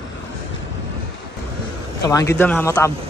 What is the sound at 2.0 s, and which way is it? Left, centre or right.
Speech, centre.